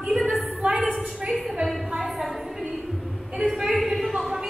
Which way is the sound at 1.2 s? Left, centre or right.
Right.